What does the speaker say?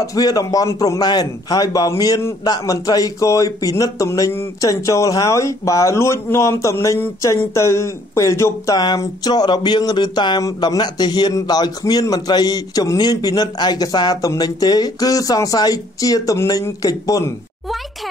ទ្វារតំបន់ព្រំដែន ហើយបើមានដាក់មន្ត្រីគយពិនិត្យទំនិញចេញចូលហើយ បើលួចនាំទំនិញចេញទៅពេលយប់តាមច្រករបៀងឬតាមដំណាក់ទាហានដោយគ្មានមន្ត្រីជំនាញពិនិត្យឯកសារទំនិញទេ គឺសង្ស័យជាទំនិញគេចពន្ធ។